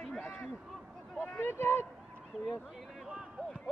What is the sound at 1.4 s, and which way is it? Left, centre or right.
Speech, left.